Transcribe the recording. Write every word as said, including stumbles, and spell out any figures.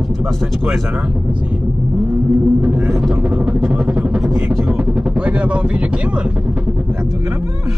Aqui tem bastante coisa, né? Sim. É, então, eu, eu liguei aqui o... Vai gravar um vídeo aqui, mano? Já tô gravando.